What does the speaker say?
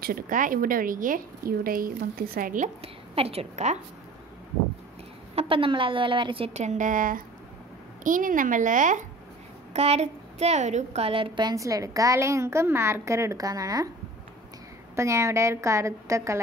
വരച്ചെടുക്കുക. ഇവിടെ ഒഴികെ ഇവിടെ ഈ മൊത്തം സൈഡിൽ വരച്ചെടുക്കുക. അപ്പം നമ്മളതുപോലെ വരച്ചിട്ടുണ്ട്. ഇനി നമ്മൾ കറുത്ത ഒരു കളർ പെൻസിൽ എടുക്കുക, അല്ലെങ്കിൽ നിങ്ങൾക്ക് മാർക്കർ എടുക്കാവുന്നതാണ്. അപ്പം ഞാൻ ഇവിടെ ഒരു കറുത്ത കളർ.